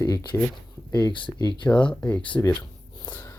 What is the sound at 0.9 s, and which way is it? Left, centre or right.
Speech, left.